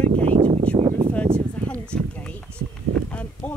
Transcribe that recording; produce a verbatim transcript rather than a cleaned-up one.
Gate, which we refer to as a hunting gate. Um, all